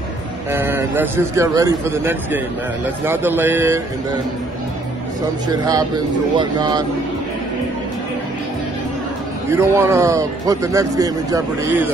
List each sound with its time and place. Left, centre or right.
0.5 s a man's voice: centre
6.3 s a man's voice: centre
9.5 s a man's voice: centre